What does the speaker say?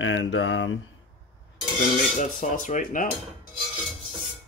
And we're gonna make that sauce right now.